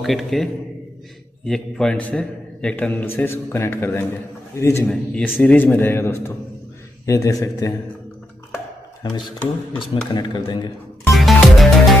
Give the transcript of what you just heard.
Socket के एक point से, एक टर्मिनल से इसको कनेक्ट कर देंगे सीरीज में। ये सीरीज में रहेगा दोस्तों, ये देख सकते हैं। हम इसको इसमें कनेक्ट कर देंगे।